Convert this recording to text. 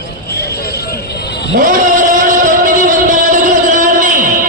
మూడవ రౌండ్ 900 అడుగుల దూరాన్ని.